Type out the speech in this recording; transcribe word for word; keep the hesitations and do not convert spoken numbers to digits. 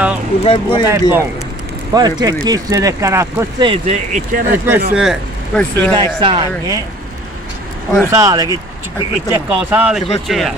Il carbone. Poi c'è chi del caracozzese e c'è e questo è, questo i castagni, un sale che, che c'è con sale c'è c'è.